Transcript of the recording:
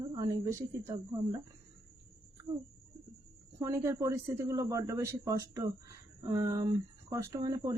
অনেক বেশি কৃতজ্ঞ আমরা। তো ক্ষণিকের পরিস্থিতিগুলো বড্ড বেশি কষ্ট, কষ্ট মানে।